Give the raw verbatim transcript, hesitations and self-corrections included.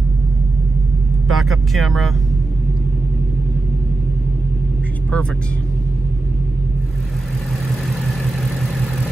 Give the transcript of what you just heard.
Backup camera. She's perfect.